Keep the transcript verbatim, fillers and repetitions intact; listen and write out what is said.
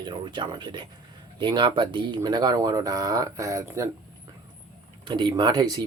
ကျွန်တော်တို့ကြာမှာဖြစ်တယ်လေးငါးပတ်တီမနေ့ကတော့ကတော့ဒါအဲဒီမားထိတ်စီ။